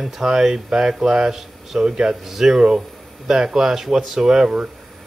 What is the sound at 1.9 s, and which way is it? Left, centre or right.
Speech, centre.